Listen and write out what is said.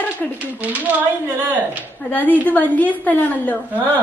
അതായത് ഇത് വലിയ സ്ഥലമാണല്ലോ.